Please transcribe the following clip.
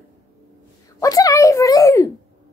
What did I ever do?